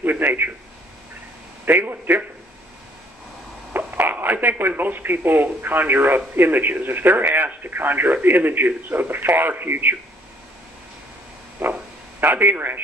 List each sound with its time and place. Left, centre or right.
0.0 s a man's voice: right
1.7 s speech: right
3.7 s speech: right
11.6 s a sound: right
12.2 s speech: right